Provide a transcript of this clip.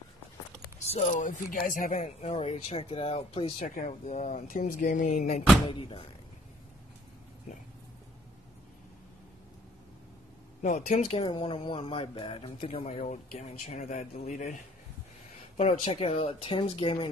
So, if you guys haven't already checked it out, please check out Tim's Gaming 1989. No, Tim's Gaming 101, my bad. I'm thinking of my old gaming channel that I deleted. But I'll check out Tim's Gaming.